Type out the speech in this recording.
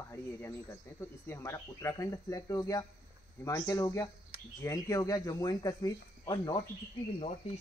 पहाड़ी एरिया में ही करते हैं। तो इसलिए हमारा उत्तराखंड सेलेक्ट हो गया, हिमाचल हो गया, J&K हो गया, जम्मू एंड कश्मीर, और नॉर्थ जितनी भी नॉर्थ।